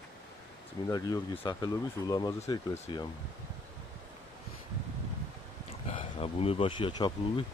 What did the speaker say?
წმინდა გიორგის სახელობის ულამაზესი ეკლესია. რა ბუნებაშია ჩაფლული.